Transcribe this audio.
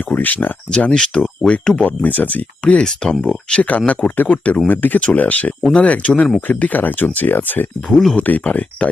করিস না, জানিস তো ও একটু বদমেজাজি। প্রিয়া স্তম্ভ। সে কান্না করতে করতে রুমের দিকে চলে আসে। ওনারা একজনের মুখের দিকে আরেকজন চেয়ে আছে। ভুল হতেই পারে, তাই।